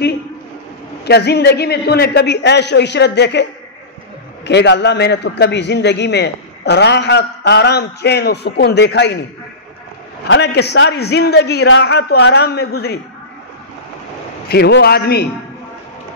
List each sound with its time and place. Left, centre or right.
1.0 s a man's voice: left
4.5 s a man's voice: left
10.2 s a man's voice: left
14.5 s a man's voice: left